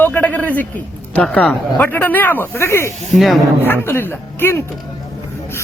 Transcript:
এটাকে রিজিক কি? টাকা। বাট এটা নিয়ামত, এটা কি? নিয়ামত। আলহামদুলিল্লাহ। কিন্তু।